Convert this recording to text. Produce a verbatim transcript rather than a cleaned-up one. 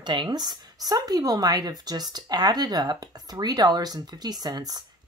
Things. Some people might have just added up three dollars and fifty cents.